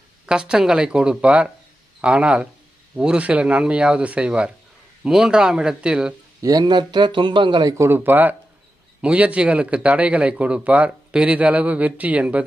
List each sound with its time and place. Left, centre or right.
0.3 s a man's voice: centre
6.4 s speech: right
6.7 s speech: right
7.8 s a man's voice: right